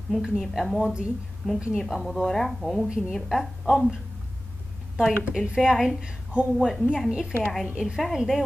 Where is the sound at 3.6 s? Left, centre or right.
Centre.